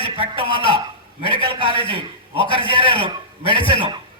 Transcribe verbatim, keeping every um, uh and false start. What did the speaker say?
పెట్టడం వల్ల medical college ఒకరు చేరారు మెడిసిన్.